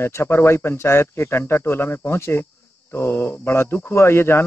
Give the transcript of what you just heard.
छपरवाही पंचायत के टंटा टोला में पहुंचे तो बड़ा दुख हुआ ये जान।